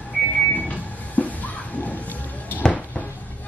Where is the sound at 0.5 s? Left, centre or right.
Left.